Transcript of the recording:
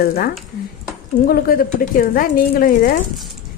அதுதான். உங்களுக்கும் இது பிடிச்சிருந்தா நீங்களும் இதை.